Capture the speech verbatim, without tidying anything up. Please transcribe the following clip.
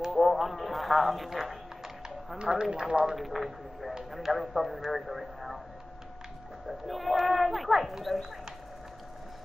Well, I'm, I'm how many kilometers away from you guys? I'm in South America right now. Yeah, you're quite close.